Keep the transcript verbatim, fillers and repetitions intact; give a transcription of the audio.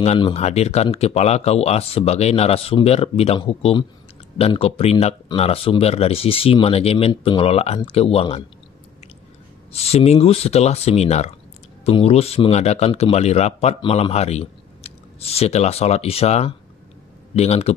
Dengan menghadirkan Kepala K U A sebagai narasumber bidang hukum dan Koperindag narasumber dari sisi manajemen pengelolaan keuangan. Seminggu setelah seminar, pengurus mengadakan kembali rapat malam hari setelah salat Isya dengan